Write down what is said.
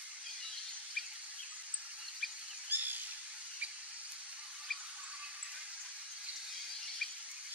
(no speech)